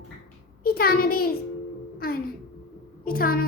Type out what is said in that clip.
Bir tane değil. Aynen. Bir tane.